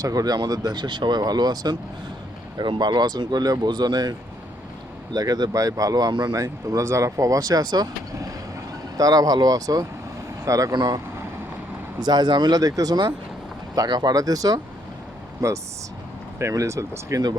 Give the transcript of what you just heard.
আশা করি আমাদের দেশের সবাই ভালো আছেন। এখন ভালো আছেন করলে বোঝনে লেখাতে ভাই ভালো আমরা নাই। তোমরা যারা প্রবাসে আছো তারা ভালো আছো, তারা কোনো যায় ঝামেলা দেখতেছো না, টাকা পাঠাতেছো, বাস ফ্যামিলি চলতেছে। কিন্তু।